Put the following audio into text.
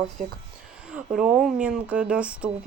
Роуминг доступен.